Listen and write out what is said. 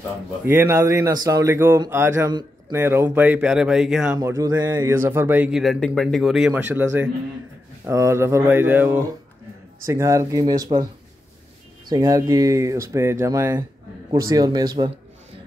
ये नाज़रीन अस्सलाम वालेकुम। आज हम अपने रऊफ़ भाई प्यारे भाई के यहाँ मौजूद हैं। ये ज़फ़र भाई की डेंटिंग पेंटिंग हो रही है माशाल्लाह से, और ज़फ़र भाई जो है वो सिंघार की मेज़ पर, सिंघार की उस पर जमा है कुर्सी और मेज़ पर।